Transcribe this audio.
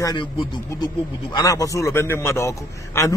Ha na-egbodo gbodo gbodo, a na-agbasa ụlọ be ndị mmadụ ọkụ and.